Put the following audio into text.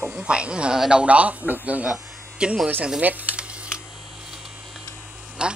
Cũng khoảng đâu đó được gần 90 cm. Đó.